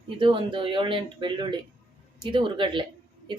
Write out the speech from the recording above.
ಇದು ಒಂದು 7-8 ಬೆಳ್ಳುಳ್ಳಿ, ಇದು ಹುರ್ಗಡ್ಲೆ. ಇದು.